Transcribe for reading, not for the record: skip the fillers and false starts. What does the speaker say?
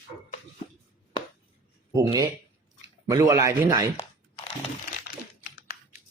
ถุงนี้ ไม่รู้อะไรที่ไหน